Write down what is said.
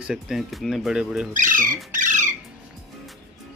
सकते हैं कितने बड़े बड़े हो चुके हैं।